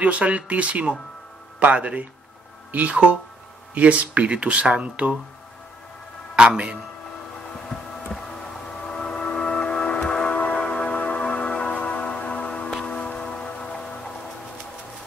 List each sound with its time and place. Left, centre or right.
0.0 s speech: right
6.3 s a man's voice: right
8.8 s train: centre
10.0 s music: centre
10.3 s music: left